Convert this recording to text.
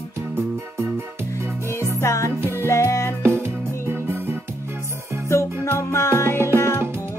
อีสานฟินแลนด์ มี ซุปหน่อไม้ลาบหมู